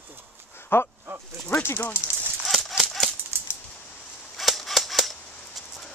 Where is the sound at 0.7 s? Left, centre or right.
Left.